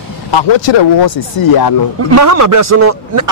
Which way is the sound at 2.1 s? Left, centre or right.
Right.